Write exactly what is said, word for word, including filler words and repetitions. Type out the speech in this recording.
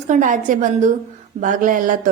ಮುಗಿಸ್ಕೊಂಡು ಆಚೆ ಬಂದು ಬಾಗ್ಲ ಎಲ್ಲ.